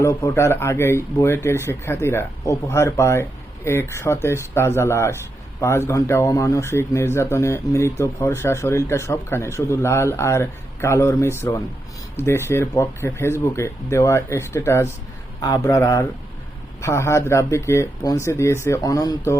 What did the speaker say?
আলো ফোটার আগেই বুয়েটের শিক্ষার্থীরা উপহার পায় এক সতেজ তাজা লাশ। 5 ঘন্টা অমানসিক নির্যাতনে মৃত ফর্সা শরীরটা সবখানে শুধু লাল আর কালোর মিশ্রণ। দেশের পক্ষে ফেসবুকে দেওয়া স্ট্যাটাস আবরার ফাহাদ রাব্বিকে পৌঁছে দিয়েছে অনন্ত।